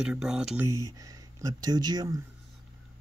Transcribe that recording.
Broadly Leptogium.